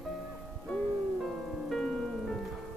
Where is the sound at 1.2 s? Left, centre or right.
Centre.